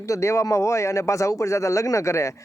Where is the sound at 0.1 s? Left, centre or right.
Left.